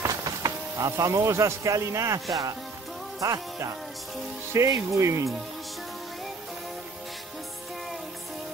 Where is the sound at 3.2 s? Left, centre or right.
Right.